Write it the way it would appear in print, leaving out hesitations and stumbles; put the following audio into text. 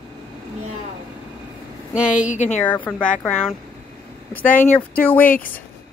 Meow. Yeah, you can hear her from the background. I'm staying here for 2 weeks.